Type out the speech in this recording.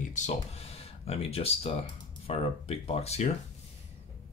So let me just fire up Big Box here.